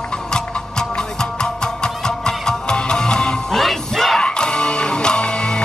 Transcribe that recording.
おいしょ。